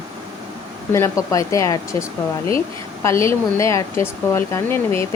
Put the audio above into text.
మినపప్పు అయితే యాడ్ చేసుకోవాలి. పల్లీలు ముందే యాడ్ చేసుకోవాలి, కానీ నేను వేపి.